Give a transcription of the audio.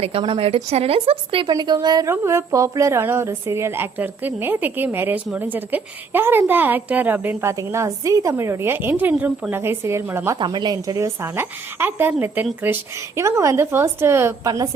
மறக்காம நம்ம யூடியூப் சேனலை சப்ஸ்கிரைப் பண்ணிக்கோங்க. ரொம்பவே பாப்புலரான ஒரு சீரியல் ஆக்டருக்கு நேற்றுக்கு மேரேஜ் முடிஞ்சிருக்கு. யார் அந்த ஆக்டர் அப்படின்னு பார்த்தீங்கன்னா, ஜீ தமிழுடைய என்றென்றும் புன்னகை சீரியல் மூலமாக தமிழில் இன்ட்ரடியூஸ் ஆன ஆக்டர் நிதின் கிரிஷ். இவங்க வந்து ஃபர்ஸ்ட் பண்ண